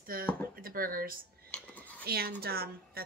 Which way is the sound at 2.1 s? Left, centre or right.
Right.